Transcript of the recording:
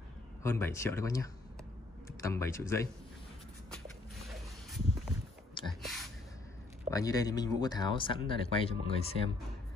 Hơn 7 triệu đấy các bác nhé. Tầm 7,5 triệu. Đây. Và như đây thì Minh Vũ có tháo sẵn ra để quay cho mọi người xem.